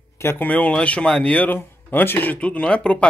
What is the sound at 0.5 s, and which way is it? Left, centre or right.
Speech, centre.